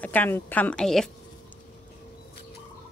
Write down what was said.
การทำ IF